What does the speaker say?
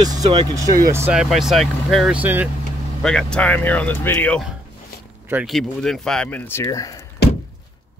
Just so I can show you a side-by-side comparison. If I got time here on this video, try to keep it within 5 minutes here.